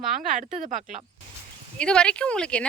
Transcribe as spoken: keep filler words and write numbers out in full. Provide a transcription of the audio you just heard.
வாங்க அடுத்தது பார்க்கலாம். இது வரைக்கும் உங்களுக்கு என்ன.